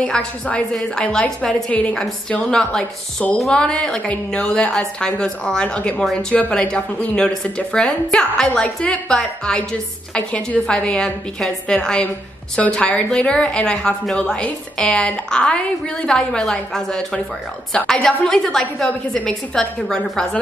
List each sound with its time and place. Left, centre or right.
0.0 s a woman's voice: centre